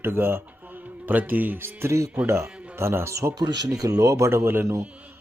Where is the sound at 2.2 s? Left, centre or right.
Right.